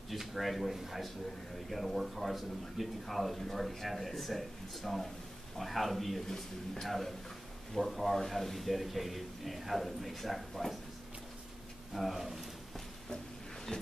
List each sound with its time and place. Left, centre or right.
0.1 s speech: centre
11.9 s speech: centre
13.7 s a sound: left